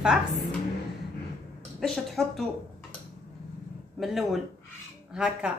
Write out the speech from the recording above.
Farce باش تحطوا من الأول هكا.